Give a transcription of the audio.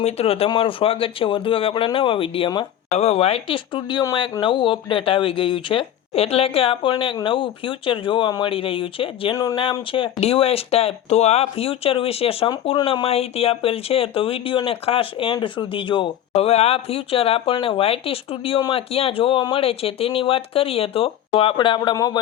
મિત્રો, તમારું સ્વાગત છે વધુ એક આપણા નવા વિડીયોમાં. હવે વાયટી સ્ટુડિયોમાં એક નવું અપડેટ આવી ગયું છે, એટલે કે આપણને એક નવું ફીચર જોવા મળી રહ્યું છે, જેનું નામ છે ડિવાઇસ ટાઈપ. તો આ ફીચર વિશે સંપૂર્ણ માહિતી આપેલ છે, તો વિડીયોને ખાસ એન્ડ સુધી જોવો. હવે આ ફીચર આપણને વાયટી સ્ટુડિયોમાં ક્યાં જોવા મળે છે તેની વાત કરીએ તો આપણે આપણા મોબાઈલ.